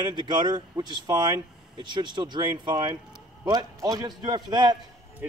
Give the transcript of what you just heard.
The gutter, which is fine. It should still drain fine. But all you have to do after that is